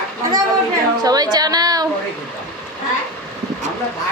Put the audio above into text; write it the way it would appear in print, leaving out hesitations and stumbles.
সবাই চা নাও। আমরা।